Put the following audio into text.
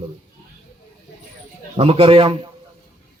നമുക്കറിയാം.